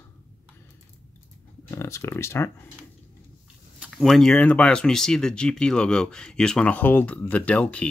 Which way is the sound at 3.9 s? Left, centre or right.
Centre.